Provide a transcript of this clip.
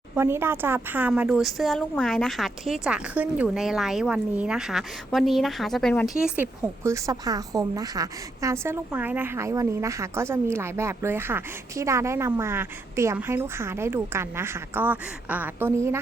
วันนี้ดาจะพามาดูเสื้อลูกไม้นะคะ ที่จะขึ้นอยู่ในไลฟ์วันนี้นะคะ วันนี้นะคะจะเป็นวันที่ 16 พฤษภาคมนะคะ งานเสื้อลูกไม้นะคะวันนี้นะคะ ก็จะมีหลายแบบเลยค่ะ ที่ดาได้นำมาเตรียมให้ลูกค้าได้ดูกันนะคะ ก็ ตัวนี้นะ